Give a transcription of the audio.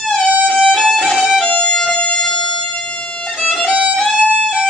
(no speech)